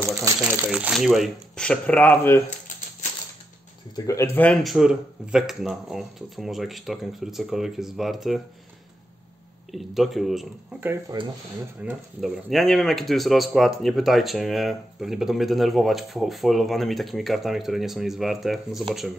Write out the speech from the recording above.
Zakończenie tej miłej przeprawy, tego adventure Vecna. O, to może jakiś token, który cokolwiek jest warty. I Doc Illusion. Okej, fajne, fajne, fajne. Dobra. Ja nie wiem, jaki tu jest rozkład, nie pytajcie mnie. Pewnie będą mnie denerwować foilowanymi takimi kartami, które nie są nic warte. No zobaczymy.